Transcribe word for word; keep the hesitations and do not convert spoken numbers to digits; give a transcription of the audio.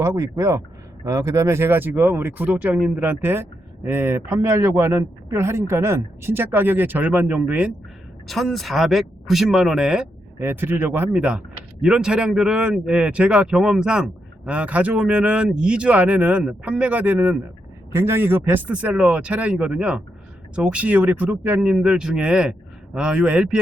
하고 있고요. 어, 그 다음에 제가 지금 우리 구독자님들한테 예, 판매하려고 하는 특별 할인가는 신차 가격의 절반 정도인 천사백구십만 원에 예, 드리려고 합니다. 이런 차량들은 예, 제가 경험상 아, 가져오면은 이 주 안에는 판매가 되는 굉장히 그 베스트셀러 차량이거든요. 그래서 혹시 우리 구독자님들 중에 아, 요 엘피